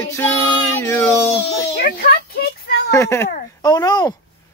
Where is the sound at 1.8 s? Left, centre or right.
Left.